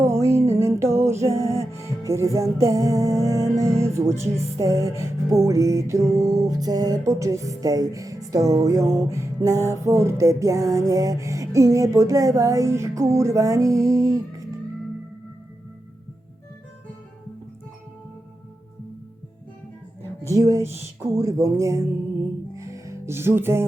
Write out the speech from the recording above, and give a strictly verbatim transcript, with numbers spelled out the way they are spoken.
Po innym torze chryzantemy złociste w półlitrówce poczystej stoją na fortepianie i nie podlewa ich kurwa nikt. Dziłeś kurwo mnie, rzucę.